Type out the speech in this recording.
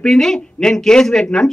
చెప్పింది, నేను కేసు పెట్టినాను.